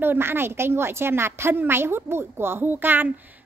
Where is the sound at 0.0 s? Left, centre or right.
Right.